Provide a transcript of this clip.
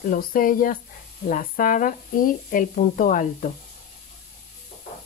Lo sellas, lazada y el punto alto.